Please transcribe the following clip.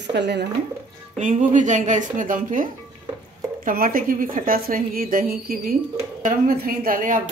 कर लेना है। नींबू भी जाएगा इसमें दम पे, टमाटर की भी खटास रहेगी, दही की भी। गरम में दही डालें आप।